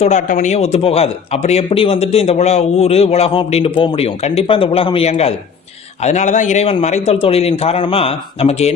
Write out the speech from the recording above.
அட்டவணையே ஒத்து போகாது. அப்புறம் எப்படி வந்துட்டு இந்த ஊர் உலகம் அப்படின்ட்டு போக முடியும்? கண்டிப்பாக இந்த உலகம் இயங்காது. அதனால தான் இறைவன் மறைத்தல் தொழிலின் காரணமாக நமக்கு.